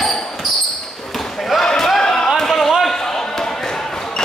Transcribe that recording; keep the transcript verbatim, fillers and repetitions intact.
One, one, one.